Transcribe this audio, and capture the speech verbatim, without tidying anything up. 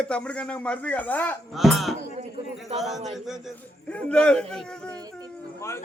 తమ్ముడు కన్నా మరిది కదా.